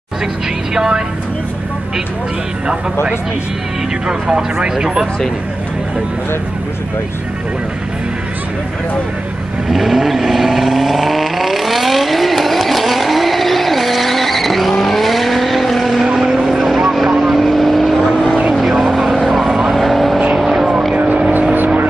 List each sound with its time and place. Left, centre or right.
0.7 s a woman's voice: centre
4.1 s speech: centre
9.7 s vehicle: centre
16.1 s vehicle: centre
20.9 s vehicle: right